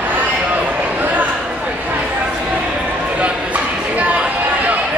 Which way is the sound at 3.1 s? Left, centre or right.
Right.